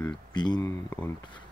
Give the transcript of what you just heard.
Bienen und